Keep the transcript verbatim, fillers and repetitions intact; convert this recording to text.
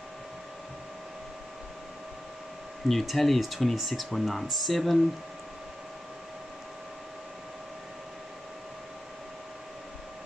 New tally is twenty-six point nine seven.